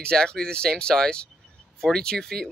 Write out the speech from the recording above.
Exactly the same size, 42 feet.